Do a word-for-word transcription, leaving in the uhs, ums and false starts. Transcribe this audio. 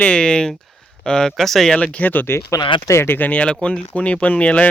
ते अ, कसं याला घेत होते, पण आता या ठिकाणी याला कोण कोणी पण याला.